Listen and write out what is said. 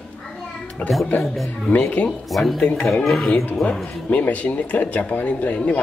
එතකොට මේකෙන් 110 කරන්න හේතුව මේ මැෂින් එක ජපානයේ ඉඳලා එන්නේ.